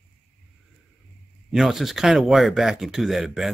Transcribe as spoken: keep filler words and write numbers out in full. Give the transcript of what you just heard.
You know, it's this kind of wire backing too that it bends.